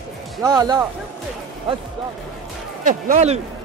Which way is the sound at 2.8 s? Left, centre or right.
Right.